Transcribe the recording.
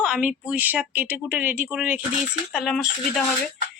আমি পুঁই শাক কেটে কুটে রেডি করে রেখে দিয়েছি, তাহলে আমার সুবিধা হবে।